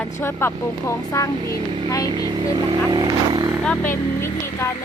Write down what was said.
ช่วยปรับปรุงโครงสร้างดินให้ดีขึ้นนะคะ ก็เป็นวิธีการ